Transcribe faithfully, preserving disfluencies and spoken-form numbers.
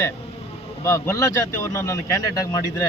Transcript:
ಒಬ್ಬ ಗೊಲ್ಲ ಜಾತಿಯವ್ರನ್ನ ನನ್ನ ಕ್ಯಾಂಡಿಡೇಟ್ ಆಗಿ ಮಾಡಿದರೆ.